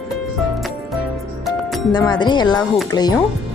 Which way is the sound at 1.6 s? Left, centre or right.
Centre.